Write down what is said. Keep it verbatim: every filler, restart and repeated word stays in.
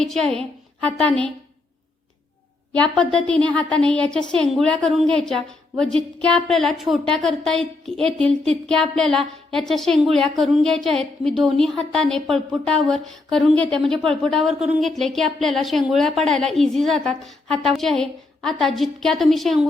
आहे हाताने. या पद्धतीने हाताने याच्या शेंगुळ्या करून घ्यायच्या व जितक्या आपल्याला छोट्या करता येतील तितक्या आपल्याला याच्या शेंगुळ्या करून घ्यायच्या आहेत. मी दोन्ही हाताने पळपुटावर करून घेते, म्हणजे पळपुटावर करून घेतले की आपल्याला शेंगुळ्या पडायला इझी जातात. हाताचे आहे. आता जितक्या तुम्ही शेंगुळ्या.